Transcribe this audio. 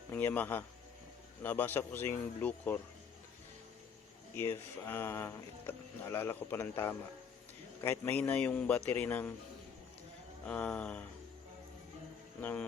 Ng Yamaha. Nabasa ko sa yung Blue Core. If naalala ko pa ng tama. Kahit mahina yung battery ng